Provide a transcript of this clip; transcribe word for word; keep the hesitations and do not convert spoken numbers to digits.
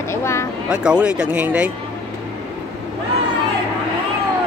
Chạy qua. Nói cũ đi Trần Hiền đi.